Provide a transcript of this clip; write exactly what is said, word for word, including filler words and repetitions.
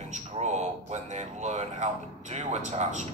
Grow when they learn how to do a task.